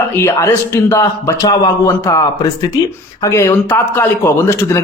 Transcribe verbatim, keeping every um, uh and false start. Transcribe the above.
ಈ ಅರೆಸ್ಟ್ ಇಂದ ಬಚಾವಾಗುವಂತಹ ಪರಿಸ್ಥಿತಿ, ಹಾಗೆ ಒಂದು ತಾತ್ಕಾಲಿಕವಾಗಿ ಒಂದಷ್ಟು ದಿನ.